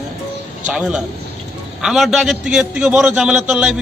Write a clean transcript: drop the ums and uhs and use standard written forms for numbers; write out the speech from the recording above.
ঝামেলা আমার ডাকের থেকে এর থেকে বড় ঝামেলা তোর লাইফে।